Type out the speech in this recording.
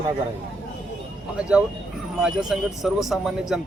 माझ्या संगत सर्वसामान्य जनता.